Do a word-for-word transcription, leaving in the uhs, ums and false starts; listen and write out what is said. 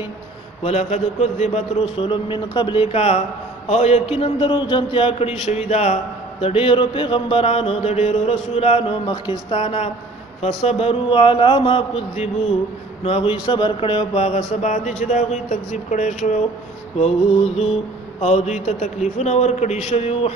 ولقد كذبت رسل من قبلك، او یقینا دروغ جنتیا کړي شوی دا د ډیرو پیغمبرانو، د ډیرو رسولانو مخکستانه. فصبروا على ما كذبوا، نو هغوی صبر کړی او په هغه څه باندې چې د هغوی تکذیب کړی شوی، وأوذوا، او دوی ته تکلیفونه ورکړي شوي.